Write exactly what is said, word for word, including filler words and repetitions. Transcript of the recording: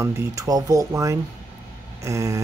On the twelve volt line, and